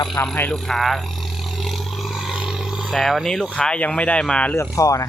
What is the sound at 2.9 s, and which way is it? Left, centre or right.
Speech, centre.